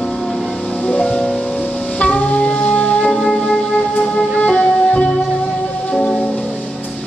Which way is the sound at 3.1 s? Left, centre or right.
Centre.